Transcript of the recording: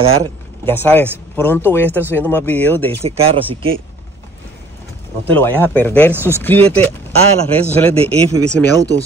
Ya sabes, pronto voy a estar subiendo más videos de este carro, así que no te lo vayas a perder. Suscríbete a las redes sociales de FBCM Autos.